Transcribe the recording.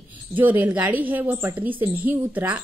जो रेलगाड़ी है वह पटरी से नहीं उतरा।